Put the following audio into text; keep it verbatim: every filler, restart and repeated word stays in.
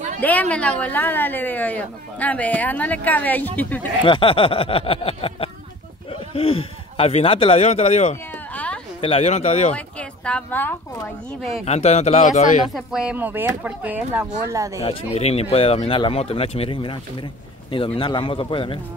Déjame la volada, le digo yo. No, vea, no le cabe allí. Al final te la dio o no te la dio. ¿Ah? ¿Te la dio o no te la dio? No, es que está abajo allí, ve. Antes no te la dio todavía. Eso no se puede mover porque es la bola de... Mira, Chimirín ni puede dominar la moto. Mira, Chimirín, mira, Chimirín. Ni dominar la moto puede, mira.